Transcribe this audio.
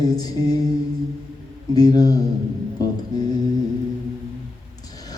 বিরান পথে।